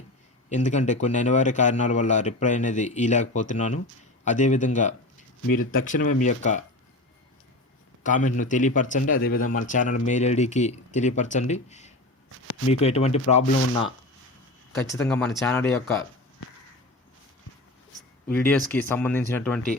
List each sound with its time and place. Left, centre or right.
0.5 s speech: left
8.0 s speech: left
14.8 s speech: centre
18.7 s speech: centre